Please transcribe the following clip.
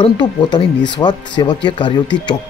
પરંતુ પોતાની નિસ્વાર્થ સેવાકીય કાર્યોથી.